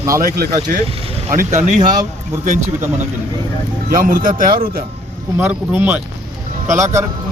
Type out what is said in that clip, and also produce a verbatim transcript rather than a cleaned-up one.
नालायक लेखाचे आणि त्यांनी ह्या मूर्त्यांची विटंबना केली. या मूर्त्या तयार होत्या. कुंभार कुटुंब आहे, कलाकार.